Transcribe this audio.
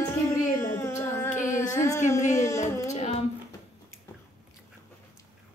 გემრიელად ჭამ, კი, შენც გემრიელად ჭამ.